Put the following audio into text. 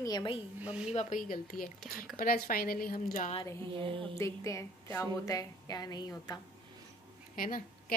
नहीं है भाई, मम्मी पापा की गलती है। पर आज फाइनली हम जा रहे हैं, अब देखते हैं क्या होता है क्या नहीं होता है ना।